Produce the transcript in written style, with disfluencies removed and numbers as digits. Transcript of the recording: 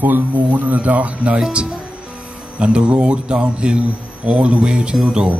Full moon on a dark night, and the road downhill all the way to your door.